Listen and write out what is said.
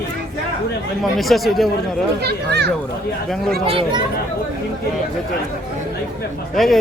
ನಿಮ್ಮ ಮಿಸ್ಸಸ್ ಇದೇ ಊರಿನವರು? ಇದೇ ಊರು. ಬೆಂಗಳೂರಿನವರು ಜೊತೆಯಲ್ಲಿ. ಹೇಗೆ?